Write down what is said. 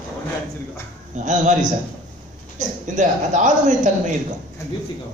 அந்த மாதிரி சார் இந்த அந்த ஆளுமை தன்மை இருக்கும்.